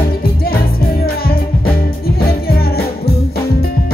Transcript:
You can dance where you're at, even if you're at a booth.